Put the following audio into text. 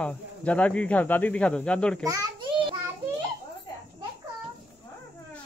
जा दादी दिखा दो, दादी दिखा दो, जा दौड़ के। दादी, दादी देखो।